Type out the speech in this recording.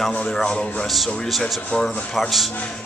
Down low, they were all over us. So we just had support on the pucks.